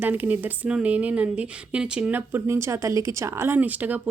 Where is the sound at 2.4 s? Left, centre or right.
Right.